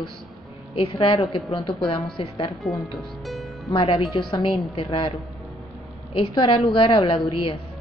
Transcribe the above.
Es raro que pronto podamos estar juntos, maravillosamente raro. Esto hará lugar a habladurías.